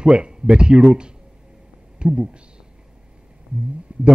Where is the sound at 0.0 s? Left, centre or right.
Right.